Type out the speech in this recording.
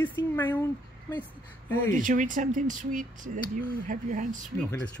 Kissing my own. Oh, did you eat something sweet that you have your hands sweet? No, let's.